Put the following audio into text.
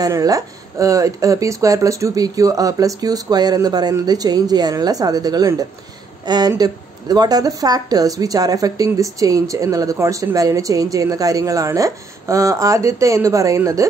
ചെയ്യാനുള്ള P square plus 2PQ plus Q square എന്ന് പറയുന്നത് ചേഞ്ച് ചെയ്യാനുള്ള സാധ്യതകളുണ്ട്. And what are the factors which are affecting this change എന്നുള്ളത്, കോൺസ്റ്റന്റ് വാല്യൂവിനെ ചേഞ്ച് ചെയ്യുന്ന കാര്യങ്ങളാണ്. ആദ്യത്തെ എന്ന് പറയുന്നത്.